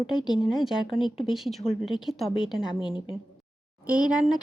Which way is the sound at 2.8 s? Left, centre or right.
Left.